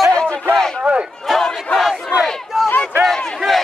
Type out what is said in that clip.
Educate! Don't incarcerate! Educate!